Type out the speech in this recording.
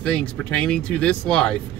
Things pertaining to this life.